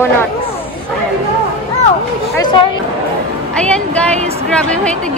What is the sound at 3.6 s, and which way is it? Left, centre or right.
Speech, centre.